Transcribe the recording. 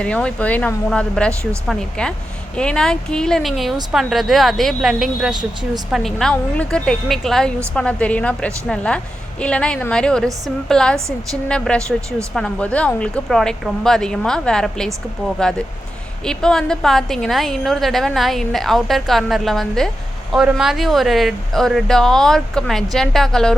தெரியும். இப்போவே நான் மூணாவது ப்ரஷ் யூஸ் பண்ணியிருக்கேன். ஏன்னா கீழே நீங்கள் யூஸ் பண்ணுறது அதே பிளெண்டிங் ப்ரஷ் வச்சு யூஸ் பண்ணிங்கன்னா உங்களுக்கு டெக்னிக்கலாக யூஸ் பண்ண தெரியும்னா பிரச்சனை இல்லை. இல்லைனா இந்த மாதிரி ஒரு சிம்பிளாக சின்ன ப்ரஷ் வச்சு யூஸ் பண்ணும்போது அவங்களுக்கு ப்ராடக்ட் ரொம்ப அதிகமாக வேறு ப்ளேஸ்க்கு போகாது. இப்போ வந்து பார்த்தீங்கன்னா இன்னொரு தடவை நான் இந்த அவுட்டர் கார்னரில் வந்து ஒரு மாதிரி ஒரு டார்க் மெஜெண்டா கலரும்.